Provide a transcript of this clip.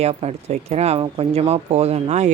எடுத்து வைக்கிறேன். அவன் கொஞ்சமாக போதும்னா.